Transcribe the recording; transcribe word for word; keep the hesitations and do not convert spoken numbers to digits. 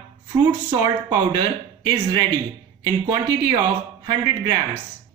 Fruit salt powder is ready in quantity of one hundred grams.